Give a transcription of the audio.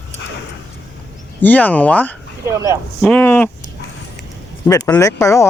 เยี่ยงวะ ที่เดิมเลยเหรอ เบ็ดมันเล็กไปปะวะ